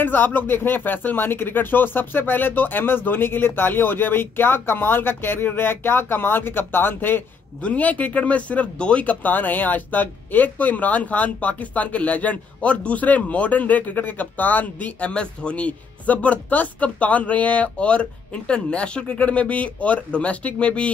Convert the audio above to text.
Friends, आप लोग देख रहे हैं फैसल मानी क्रिकेट शो। सबसे पहले तो MS Dhoni के लिए तालियां हो जाए भाई, क्या कमाल का कैरियर है, क्या कमाल के कप्तान थे। दुनिया क्रिकेट में सिर्फ दो ही कप्तान आए हैं आज तक, एक तो इमरान खान पाकिस्तान के लेजेंड और दूसरे modern day cricket के कप्तान दी MS Dhoni. जबरदस्त कप्तान रहे हैं और इंटरनेशनल क्रिकेट में भी और डोमेस्टिक में भी।